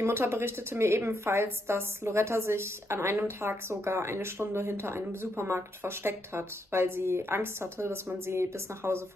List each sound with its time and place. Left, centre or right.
0.0 s speech: right